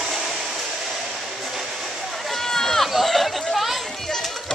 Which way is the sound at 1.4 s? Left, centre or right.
Centre.